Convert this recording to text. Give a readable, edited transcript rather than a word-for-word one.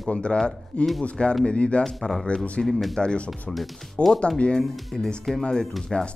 Encontrar y buscar medidas para reducir inventarios obsoletos. O también el esquema de tus gastos.